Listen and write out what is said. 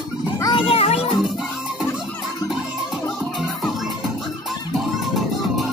Hi there, how are you?